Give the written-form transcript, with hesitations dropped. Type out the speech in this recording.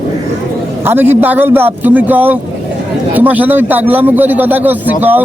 আমি কি পাগল বাপ? তুমি কও, তোমার সাথে আমি পাগলামো করি কথা করছি কও।